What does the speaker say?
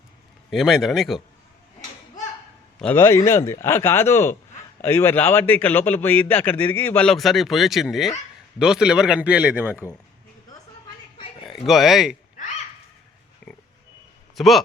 ఏమైందిరా నీకు? అగో ఈయనే ఉంది. కాదు, ఇవి రావంటే ఇక్కడ లోపల పోయిద్ది, అక్కడ తిరిగి మళ్ళీ ఒకసారి పోయి వచ్చింది. దోస్తులు ఎవరు కనిపించలేదు మాకు. ఇగో ఏయ్ సుబ్బు.